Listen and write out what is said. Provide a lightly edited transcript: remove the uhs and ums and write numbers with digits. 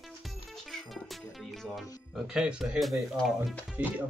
So let's try and get these on. Okay, so here they are on the feet.